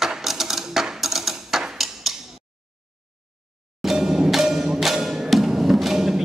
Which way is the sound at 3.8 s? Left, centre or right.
Centre.